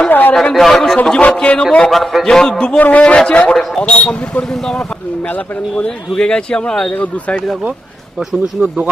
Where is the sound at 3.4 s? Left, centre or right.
Centre.